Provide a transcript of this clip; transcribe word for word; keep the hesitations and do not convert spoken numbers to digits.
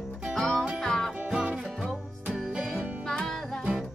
On how I'm supposed to live my life.